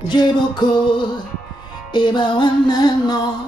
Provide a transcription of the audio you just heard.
Jeboko eba wanano.